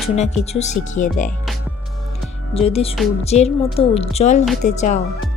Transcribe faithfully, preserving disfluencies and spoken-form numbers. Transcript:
না কিছু শিখিয়ে দেয়। যদি সূর্যের মতো উজ্জ্বল হতে চাও।